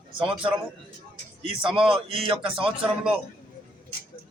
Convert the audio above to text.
సంవత్సరము. ఈ యొక్క సంవత్సరంలో.